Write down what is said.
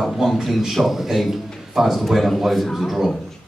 One clean shot that gave Faz the win, otherwise it was a draw.